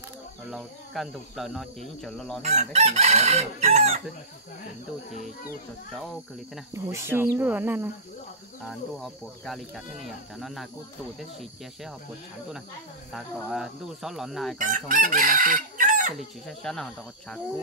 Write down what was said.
Los kaj ntug plaws no ces yeej tseem los los thiab no tab sis mas qhov ib nyuag pw no xwb ces ntuj ces kuj tsaus tsaus kawg li thiab na. Huv si ntuj los nag no. Ntuj ho puas ka li cas thiab ne yom, tsam no nag kuj tu tab sis cia seb ho puas tshav ntuj na. Xav kom ntuj xob los nag kom ntxhoo ntuj li no xwb thiaj li tsis sab sab no, rau qhov tshav kub.